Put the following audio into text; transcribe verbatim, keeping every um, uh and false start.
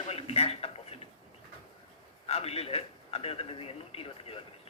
Cash deposit. ആ ബില്ലിൽ അദ്ദേഹത്തിന്റെ ഇത് എണ്ണൂറ്റി ഇരുപത്തഞ്ച് രൂപ വെച്ചിട്ടുണ്ട്.